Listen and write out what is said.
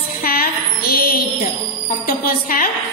Have 8. Octopus have